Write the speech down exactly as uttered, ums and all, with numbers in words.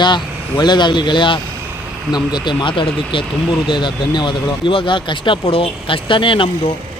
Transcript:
ಒಳ್ಳೇದಾಗಲಿ ಗೆಳೆಯ. ನಮ್ಮ ಜೊತೆ ಮಾತಾಡೋದಕ್ಕೆ ತುಂಬ ಹೃದಯದ ಧನ್ಯವಾದಗಳು. ಇವಾಗ ಕಷ್ಟಪಡು, ಕಷ್ಟನೇ ನಮ್ಮದು.